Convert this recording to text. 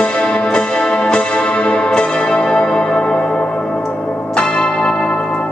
(no speech)